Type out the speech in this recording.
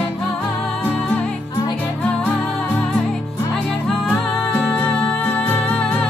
High, I get high, I get high.